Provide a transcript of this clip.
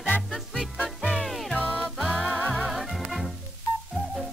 That's a sweet potato bug.